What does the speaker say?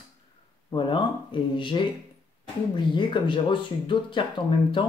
Voilà, et j'ai oublié, comme j'ai reçu d'autres cartes en même temps,